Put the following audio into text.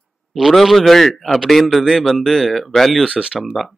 உறவுகள் அப்படின்றதே வந்து வேல்யூ சிஸ்டம் தான்.